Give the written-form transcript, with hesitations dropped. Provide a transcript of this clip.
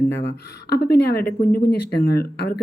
ഉണ്ടാവുക. അപ്പോൾ പിന്നെ അവരുടെ കുഞ്ഞു കുഞ്ഞു ഇഷ്ടങ്ങൾ അവർക്ക്.